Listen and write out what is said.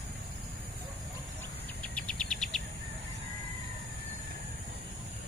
(no speech)